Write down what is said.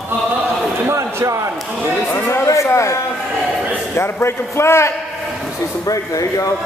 Come on, John. On the other side. Gotta break him flat. You see some breaks. There you go.